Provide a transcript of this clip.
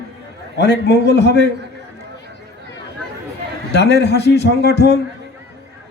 অনেক মঙ্গল হবে। দানের হাসি সংগঠন।